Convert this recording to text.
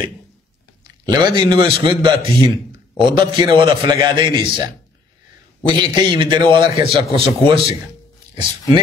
Labadiinuba isku mid baa tihiin oo dadkiina waad aflagaadaynaysaan. Wixii ka yimidana waad arkaysaa consequence-ga.